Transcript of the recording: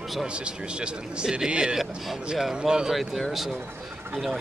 So My sister's just in the city. And yeah, mom's right there. So, you know,